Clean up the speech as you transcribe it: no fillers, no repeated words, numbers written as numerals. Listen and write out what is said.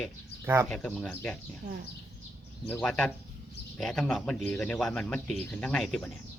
ครับ แผลกับเหงือกเด้เนี่ย ค่ะ นึกว่าแต่แผลทั้งนอกมันดีก็นึกว่ามันตีขึ้นทั้งในที่บ่เนี่ย